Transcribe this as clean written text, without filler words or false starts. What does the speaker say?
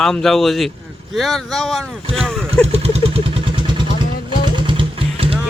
આમ જવું હજી? ઘેર જવાનું છે હવે.